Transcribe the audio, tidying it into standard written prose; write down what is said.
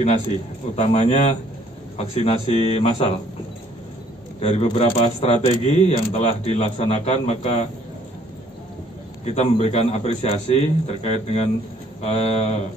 Vaksinasi, utamanya vaksinasi massal. Dari beberapa strategi yang telah dilaksanakan, maka kita memberikan apresiasi terkait dengan